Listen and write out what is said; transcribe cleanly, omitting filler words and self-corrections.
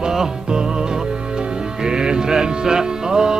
Vahtaa, kun kehränsä.